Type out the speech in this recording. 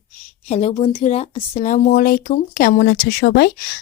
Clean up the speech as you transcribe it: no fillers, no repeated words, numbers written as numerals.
Hello বন্ধুরা, আসসালামু আলাইকুম। কেমন আছো সবাই?